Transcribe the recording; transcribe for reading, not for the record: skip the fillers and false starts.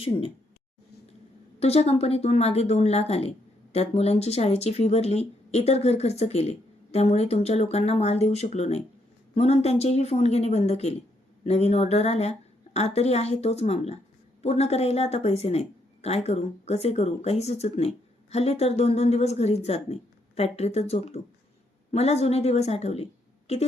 0. तुझ्या कंपनीतून मागे 2 लाख आले. त्यात मुलांची शाळेची फी भरली, इतर घरखर्च केले. त्यामुळे तुमच्या लोकांना माल देऊ शकलो नाही, म्हणून त्यांचेही फोन घेणे बंद केले. नवीन ऑर्डर आल्या तरी आहे तोच मामला. पूर्ण करायला आता पैसे नाहीत. काय करू, कसे करू, काही सुचत नाही. हल्ली तर दोन दोन दिवस घरीच जात नाही, फॅक्टरीतच झोपतो. मला जुने दिवस आठवले. किती.